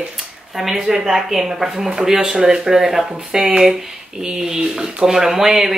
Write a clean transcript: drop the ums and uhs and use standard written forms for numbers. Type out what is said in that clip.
También es verdad que me parece muy curioso lo del pelo de Rapunzel y cómo lo mueve.